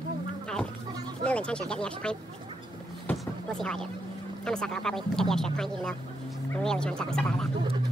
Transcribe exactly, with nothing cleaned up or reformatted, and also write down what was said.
I have little intention of getting the extra pint. We'll see how I do. I'm a sucker. I'll probably get the extra pint even though I'm really trying to talk myself out of that.